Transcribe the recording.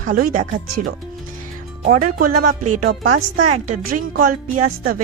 ভালোই দেখাচ্ছিল। অর্ডার করলাম a plate of pasta, একটা ড্রিঙ্ক কল পিয়াস্তা।